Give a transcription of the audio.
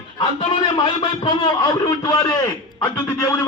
అంతలోనే మాయమైపోవు ఆవిరి వంటి వారే అంటుంది దేవుని.